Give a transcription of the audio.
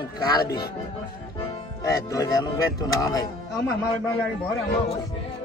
Cara, bicho. É doido, velho. Eu não aguento não, velho. Arruma as malas e vai embora, arruma outra.